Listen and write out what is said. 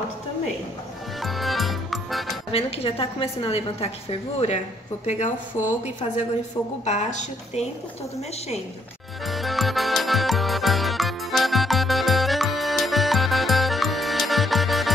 Alto também. Tá vendo que já tá começando a levantar aqui fervura? Vou pegar o fogo e fazer agora em fogo baixo o tempo todo mexendo.